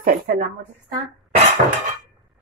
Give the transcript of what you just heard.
فلفلم رو ریختم.